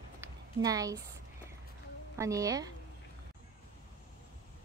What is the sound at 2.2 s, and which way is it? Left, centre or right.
Speech, centre.